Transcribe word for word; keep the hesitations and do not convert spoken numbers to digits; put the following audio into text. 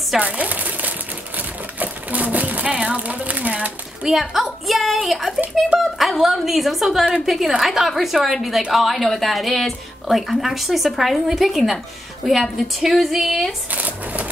Started. What do we have? What do we have? We have, oh, yay, a Pikmi Pop. I love these. I'm so glad I'm picking them. I thought for sure I'd be like, oh, I know what that is. But like, I'm actually surprisingly picking them. We have the Twosies.